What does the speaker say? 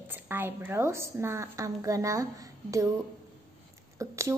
Eyebrows. Now I'm gonna do a cute.